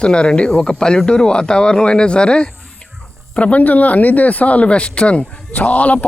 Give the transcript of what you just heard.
ఒక పల్లెటూరు వాతావరణం అయినా సరే ప్రపంచంలో అన్ని దేశాలు వెస్ట్రన్ చాలా.